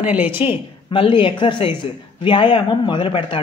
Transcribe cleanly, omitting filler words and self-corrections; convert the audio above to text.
లేచి మళ్ళీ ఎక్సర్సైజ్, వ్యాయామం మొదలు పెడతాడు.